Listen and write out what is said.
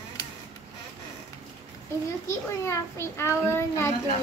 If you keep on laughing, I will not do.